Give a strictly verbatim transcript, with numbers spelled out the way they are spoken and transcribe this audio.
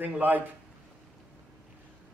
Like.